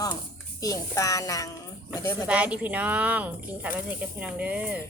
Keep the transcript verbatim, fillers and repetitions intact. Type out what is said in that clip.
ปิ้งปลาหนังมาเด้อมาเด้อ สบายดีพี่น้อง กินข้าวแล้วเจอกันพี่น้องเด้อ